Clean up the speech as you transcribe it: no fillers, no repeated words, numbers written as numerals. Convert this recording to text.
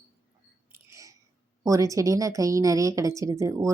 ஒரு செடியில் கை நிறைய கிடச்சிடுது.